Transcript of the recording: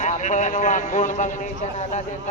आपण वाकून बघण्याच्या नादात.